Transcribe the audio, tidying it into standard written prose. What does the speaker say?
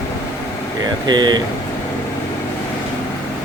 เกียร์เท